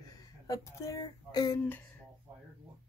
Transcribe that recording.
up there, and